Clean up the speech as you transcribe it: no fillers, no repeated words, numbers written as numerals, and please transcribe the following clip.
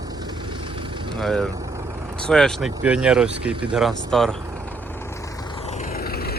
Соняшник піонеровський під Грандстар.